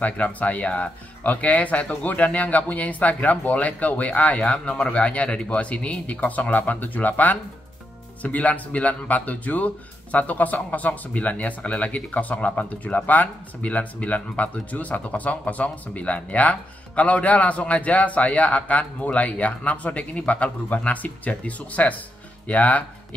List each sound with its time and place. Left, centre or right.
0.0 s speech: left